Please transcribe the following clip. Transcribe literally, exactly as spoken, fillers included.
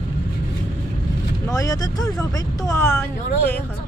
Nói giờ tôi thôi rồi bé tua.